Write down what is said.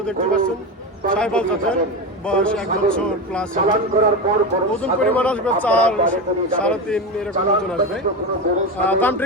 দেখতে পাচ্ছেন সাইবাল জাতের, বয়স 1 বছর প্লাস হবে। ওজন পরিমাণ আসবে 4, 3.5 এরকম ওজন আসবে। দামটা।